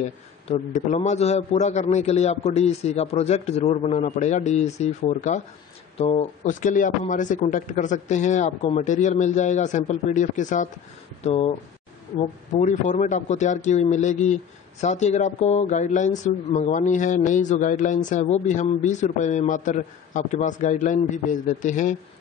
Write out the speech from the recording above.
तो डिप्लोमा जो है पूरा करने के लिए आपको DEC का प्रोजेक्ट ज़रूर बनाना पड़ेगा, DEC 4 का। तो उसके लिए आप हमारे से कॉन्टैक्ट कर सकते हैं, आपको मटेरियल मिल जाएगा सैम्पल PDF के साथ, तो वो पूरी फॉर्मेट आपको तैयार की हुई मिलेगी। साथ ही अगर आपको गाइडलाइंस मंगवानी है, नई जो गाइडलाइंस है वो भी हम 20 रुपये में मात्र आपके पास गाइडलाइन भी भेज देते हैं।